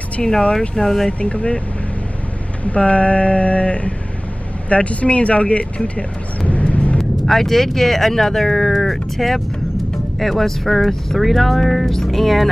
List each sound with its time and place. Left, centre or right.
0.2 s speech: centre
1.2 s speech: left
2.6 s speech: left
5.9 s vehicle: left
7.2 s speech: centre